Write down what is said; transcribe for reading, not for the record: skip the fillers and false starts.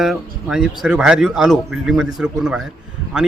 माझी सर्व बाहेर आलो, बिल्डिंगमध्ये सर्व पूर्ण बाहेर आणि.